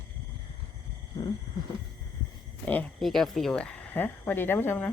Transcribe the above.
เนี่ยพี่กาฟิวอะฮะสวัสดีท่านผู้ชมนะ